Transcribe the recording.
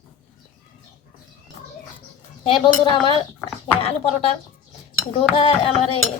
হ্যাঁ বন্ধুরা, আমার আলু পরোটার ডোটা আমার।